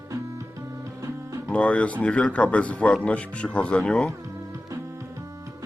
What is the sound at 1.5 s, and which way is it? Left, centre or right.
Speech, centre.